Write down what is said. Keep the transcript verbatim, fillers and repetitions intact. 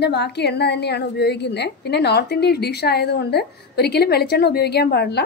ബാക്കി എണ്ണ തന്നെയാണ് ഉപയോഗിക്കുന്നത്. പിന്നെ north Indian dish ആയതുകൊണ്ട് ഒരിക്കലും വെളിച്ചെണ്ണ ഉപയോഗിക്കാൻ പാടില്ല.